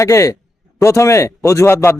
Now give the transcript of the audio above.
আপনাকে প্রথমে অজুহাত বাদ।